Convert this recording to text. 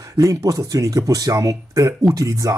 Le impostazioni che possiamo utilizzare.